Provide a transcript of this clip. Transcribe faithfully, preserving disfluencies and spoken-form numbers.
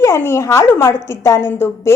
ಬಿರಿಯಾನಿ ಹಾಳು ಮಾಡುತ್ತಿದ್ದಾನೆಂದು.